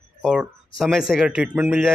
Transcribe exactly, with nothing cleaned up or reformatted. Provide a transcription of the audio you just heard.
और समय से अगर ट्रीटमेंट मिल जाए।